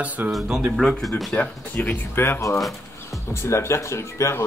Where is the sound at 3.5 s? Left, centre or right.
Left.